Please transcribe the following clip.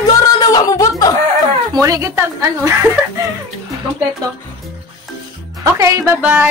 Goro na wa mo buto. Muli kitag ano. Kompleto. Okay, bye-bye.